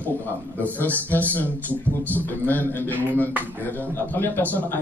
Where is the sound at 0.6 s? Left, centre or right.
Left.